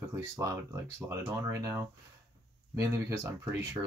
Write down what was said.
Slotted on right now, mainly because I'm pretty sure